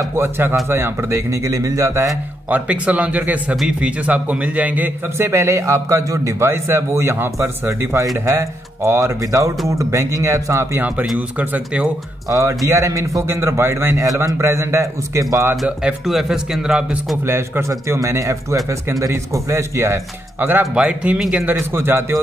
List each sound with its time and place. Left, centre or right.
0.1 s a man's voice: right
2.5 s a man's voice: centre; by 7.5 s right
7.6 s a man's voice: right
8.3 s a man's voice: right
11.1 s speech: right
12.3 s a man's voice: right
13.3 s a man's voice: right
16.1 s speech: centre
17.2 s a man's voice: right
20.3 s speech: right
20.7 s speech: centre
21.5 s a man's voice: right